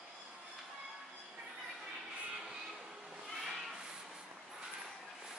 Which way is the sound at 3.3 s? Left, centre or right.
Centre.